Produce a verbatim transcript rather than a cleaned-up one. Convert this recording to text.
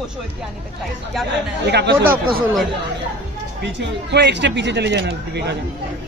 शोएब के आने तक क्या करना है? एक आपका फोटो, आपका सोलो। पीछे कोई एक स्टेप पीछे चले जाना दीपिका जी।